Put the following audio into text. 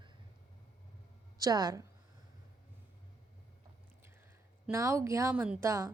4. नाव घ्या म्हणता.